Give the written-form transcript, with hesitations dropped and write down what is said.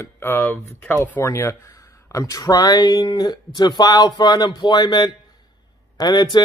Of California. I'm trying to file for unemployment, and it's